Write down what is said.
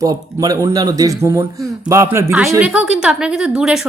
মানে অন্যান্য দেশ ভ্রমণ বা আপনার বিদেশে আয়ুরেখাও কিন্তু আপনার কিন্তু দূরে।